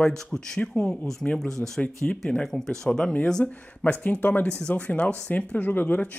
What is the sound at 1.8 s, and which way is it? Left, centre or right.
Speech, left.